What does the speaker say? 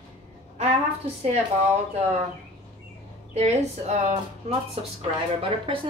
I have to say about there is a not subscriber, but a person.